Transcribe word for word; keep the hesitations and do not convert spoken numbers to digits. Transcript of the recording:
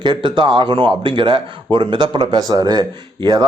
கேட்டு தான் ஆகணும் அப்படிங்கிற ஒரு மிதப்பில் பேசுறாரு. ஏதாவது.